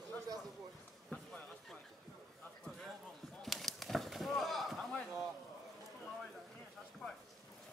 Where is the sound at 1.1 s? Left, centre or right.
Left.